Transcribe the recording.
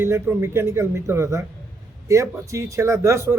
Electromechanical metre હતા. એ પછી છેલ્લા 10 વર્ષ.